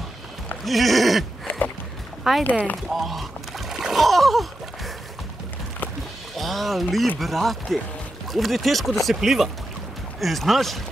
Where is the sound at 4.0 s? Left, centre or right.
Centre.